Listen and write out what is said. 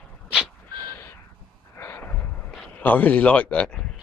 I really like that.